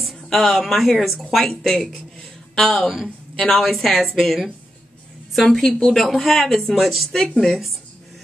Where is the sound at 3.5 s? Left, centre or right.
Centre.